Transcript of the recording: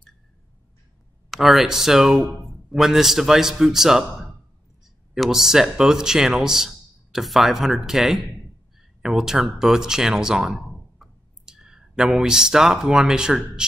Alright, so when this device boots up, it will set both channels to 500K and we'll turn both channels on. Now when we stop, we want to make sure to